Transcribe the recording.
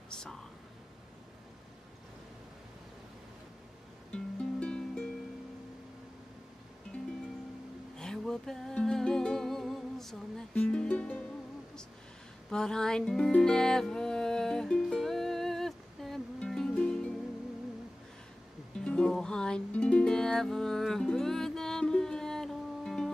Song. There were bells on the hills, but I never heard them ringing. No, I never heard them at all.